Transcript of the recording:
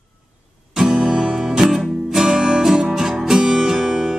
(no speech)